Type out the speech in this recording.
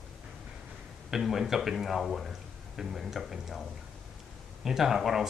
เป็นเหมือนกับเป็นเงาอะนะเป็นเหมือนกับเป็นเงา นี่ถ้าหากว่าเรา